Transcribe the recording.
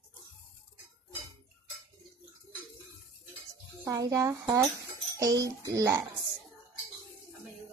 Spider have 8 legs.